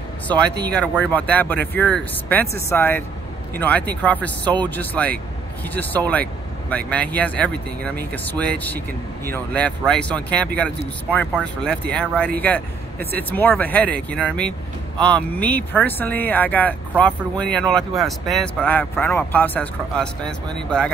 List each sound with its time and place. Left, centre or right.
0.5 s speech: right
0.7 s speech: centre
11.9 s speech: centre